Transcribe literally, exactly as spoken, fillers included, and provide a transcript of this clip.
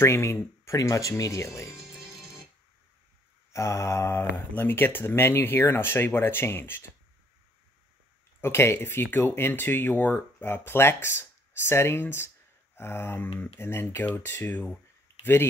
Streaming pretty much immediately. Uh, let me get to the menu here and I'll show you what I changed. Okay, if you go into your uh, Plex settings um, and then go to video,